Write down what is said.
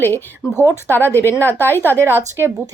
Vote তারা দেবেন না, তাই তাদের আজকে বুথে।